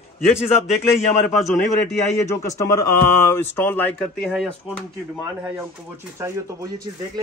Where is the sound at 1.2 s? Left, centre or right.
Centre.